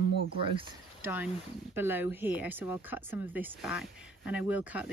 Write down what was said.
More growth down below here, so I'll cut some of this back, and I will cut